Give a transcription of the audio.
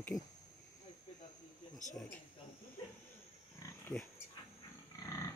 Aqui. Consegue. Aqui.